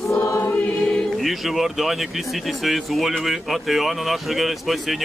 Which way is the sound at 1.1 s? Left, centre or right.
Centre.